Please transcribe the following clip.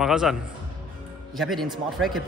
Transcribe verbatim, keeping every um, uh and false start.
Kameras an. Ich habe hier den Smart Racket.